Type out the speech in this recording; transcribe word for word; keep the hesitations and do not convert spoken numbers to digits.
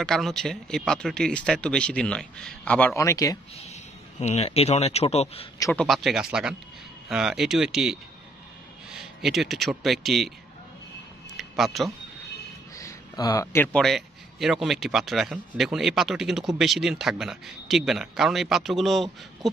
কারণ হচ্ছে এই পাত্রটির স্থায়িত্ব বেশি দিন নয়। আবার অনেকে এই ধরনের ছোট ছোট পাত্রে গাছ লাগান। এটিও একটি এটিও একটি ছোট্ট একটি পাত্র। এরপরে এরকম একটি পাত্র রাখেন। দেখুন, এই পাত্রটি কিন্তু খুব বেশি দিন থাকবে না, টিকবে না, কারণ এই পাত্রগুলো খুব।